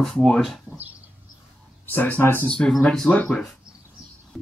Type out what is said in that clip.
Wood, so it's nice and smooth and ready to work with.